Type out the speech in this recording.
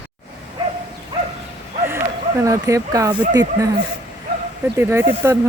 เพิ่นเอาเทปกาวไปติดนะคะ ไปติดไว้ที่ต้น